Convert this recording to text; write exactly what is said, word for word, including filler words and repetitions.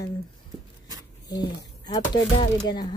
Yeah. After that, we're gonna